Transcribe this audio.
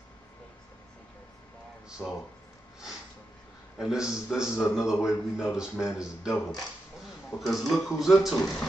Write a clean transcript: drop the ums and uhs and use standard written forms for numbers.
So, and this is another way we know this man is the devil. Because look who's into it.